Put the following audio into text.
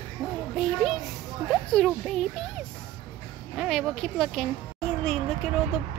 Little babies? Those little babies. All right, we'll keep looking. Haley, look at all the